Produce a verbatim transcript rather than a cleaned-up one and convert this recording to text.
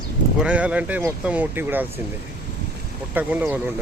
కూరగాయలంటే మొత్తం ఉట్టి కూడాల్సిందే, పుట్టకుండా వాళ్ళు ఉండరు.